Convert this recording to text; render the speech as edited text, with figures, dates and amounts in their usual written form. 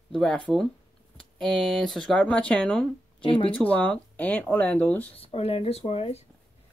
The raffle. And subscribe to my channel, JP2 Wild and Orlando's. Orlando Suarez.